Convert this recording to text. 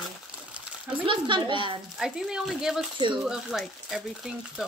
It smells kind of bad. I think they only gave us two of like everything, so.